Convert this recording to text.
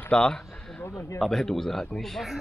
Da, aber Herr Dose halt nicht.